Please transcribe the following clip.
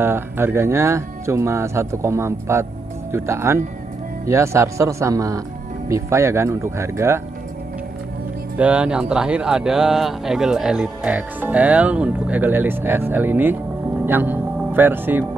Harganya cuma 1,4 jutaan ya, Sarser sama Mifa ya kan untuk harga. Dan yang terakhir ada Eagle Elite XL. Untuk Eagle Elite XL ini yang versi